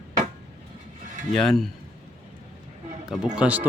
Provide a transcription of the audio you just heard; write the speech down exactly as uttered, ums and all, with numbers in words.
Yan. Kabukas to.